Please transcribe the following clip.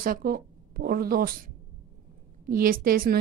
Saco por 2 y este es nuestro.